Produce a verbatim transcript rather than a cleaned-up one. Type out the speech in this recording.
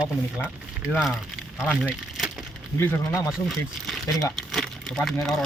Open பண்ணிக்கலாம். இதுதான் காளான் விதை. இங்கிலீஷில் சொன்னால் மஷ்ரூம் சீட்ஸ், சரிங்களா? இப்போ பார்த்துங்க, கவர்.